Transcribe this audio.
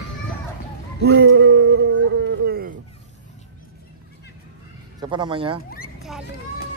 Siapa namanya? Jalu.